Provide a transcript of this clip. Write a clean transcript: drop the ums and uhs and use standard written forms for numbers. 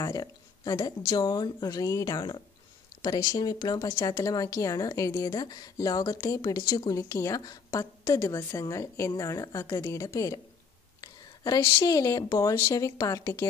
ആര്? അത് ജോൺ റീഡാണ്. അപ്പോൾ റഷ്യൻ വിപ്ലവം പശ്ചാത്തലമാക്കിയാണ് എഴുതിയത്. ലോകത്തെ പിടിച്ചു കുലുക്കിയ 10 ദിവസങ്ങൾ എന്നാണ് ആ കൃതിയുടെ പേര്. റഷ്യയിലെ ബോൾഷെവിക് പാർട്ടിക്ക്